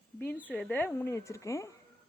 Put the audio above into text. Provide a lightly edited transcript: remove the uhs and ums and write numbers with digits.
Beans விதை ஊனி வச்சுருக்கேன்.